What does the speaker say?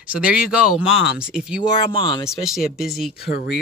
So there you go, moms. If you are a mom, especially a busy career